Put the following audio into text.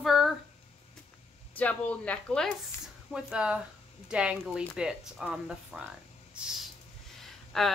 Double necklace with a dangly bit on the front.